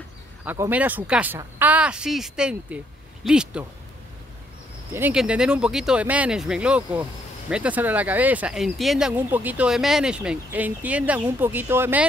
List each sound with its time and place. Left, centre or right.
0.5 s speech: centre
4.9 s speech: centre